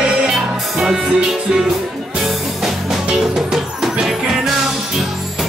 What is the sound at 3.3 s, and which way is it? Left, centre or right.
Music, centre.